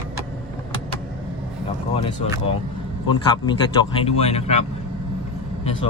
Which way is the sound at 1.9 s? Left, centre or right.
Centre.